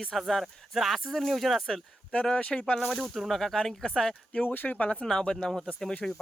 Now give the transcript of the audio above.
20,000 जर असं जर नियोजन असेल तर शेळीपालनामध्ये उतरू नका, कारण की कसं आहे ते उगाच शेळीपालनाचं नाव बदनाम होत असते. मग शेळी.